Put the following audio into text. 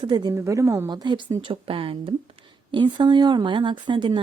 Dediğim bir bölüm olmadı. Hepsini çok beğendim. İnsanı yormayan, aksine.